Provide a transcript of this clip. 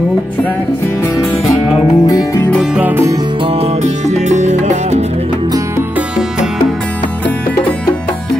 Tracks. How would it feel about this part of city life?